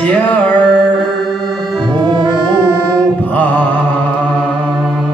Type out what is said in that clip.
儿不怕。